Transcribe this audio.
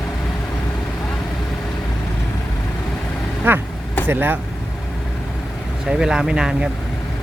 อ่ะ เสร็จแล้ว ใช้เวลาไม่นานครับ